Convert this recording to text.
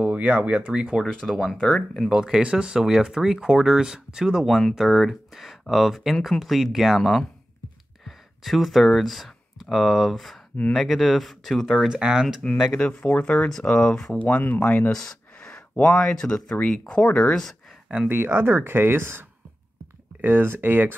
Yeah, we have 3/4 to the 1/3 in both cases. So we have 3/4 to the 1/3 of incomplete gamma, 2/3 of negative 2/3 and negative 4/3 of 1 minus y to the 3/4. And the other case is ax.